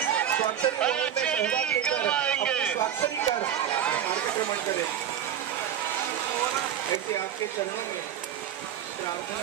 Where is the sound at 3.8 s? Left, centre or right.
Left.